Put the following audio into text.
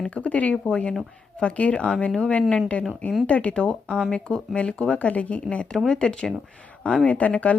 వెనుకకు తిరిగిపోయెను. ఫకీరు ఆమెను వెన్నంటెను. ఇంతటితో ఆమెకు మెలకువ కలిగి నేత్రములు తెరిచెను. ఆమె తన కల.